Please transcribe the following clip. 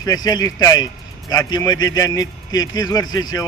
Specialist आहे. घाटीमध्ये त्यांनी 33 वर्षे सेवा.